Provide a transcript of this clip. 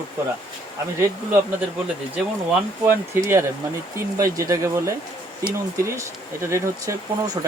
করা। আমি রেটগুলো আপনাদের বলে দিই, যেমন 1.3 RM মানে 3 বাই যেটাকে বলে 3.29, এটা রেট হচ্ছে 1500 টাকা।